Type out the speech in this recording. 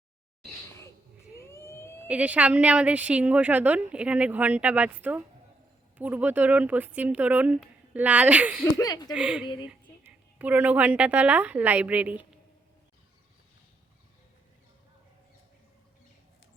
এই যে সামনে আমাদের সিংহ সদন, এখানে ঘন্টা বাজতো। পূর্ব তোরণ, পশ্চিম তোরণ, লাল একজন ঘুরিয়ে দিচ্ছে। পুরনো ঘন্টাতলা লাইব্রেরি।